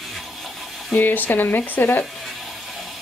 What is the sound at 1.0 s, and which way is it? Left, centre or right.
Speech, left.